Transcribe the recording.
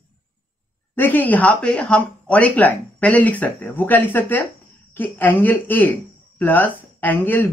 देखिए यहाँ पे हम और एक लाइन पहले लिख सकते हैं, वो क्या लिख सकते हैं कि angle A plus angle.